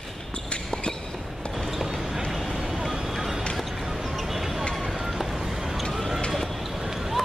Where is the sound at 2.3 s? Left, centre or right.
Centre.